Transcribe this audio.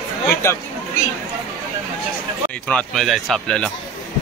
Meetup. इथून आतमध्ये जायचं आपल्याला.